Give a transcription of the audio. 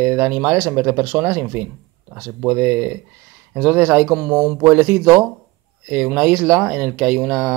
De animales en vez de personas, en fin. Se puede. Entonces hay como un pueblecito, una isla en el que hay una.